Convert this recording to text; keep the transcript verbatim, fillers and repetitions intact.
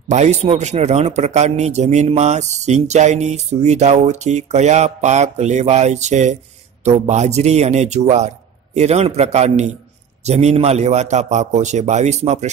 બાવીસમો પ્રશ્ન, રણ પ્રકારની જમીનમાં સિંચાઈની સુવિધાઓથી કયા પાક લેવાય છે? તો બાજરી અને જુવાર એ રણ પ્રકારની જમીનમાં લેવાતા પાકો છે. બાવીસમા પ્રશ્ન.